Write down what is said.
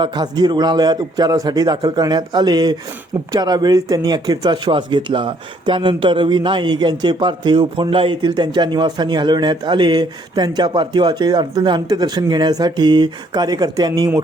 खासगी रुग्णालयात उपचारासाठी दाखल करण्यात आले. उपचारावेळीच त्यांनी अखेरचा श्वास घेतला. त्यानंतर रवी नाईक यांचे पार्थिव फोंडा येथील त्यांच्या निवासस्थानी हलवण्यात आले. त्यांच्या पार्थिवाचे अंत्यदर्शन घेण्यासाठी कार्यकर्त्यांनी.